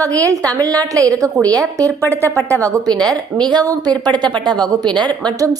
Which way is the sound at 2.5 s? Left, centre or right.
Right.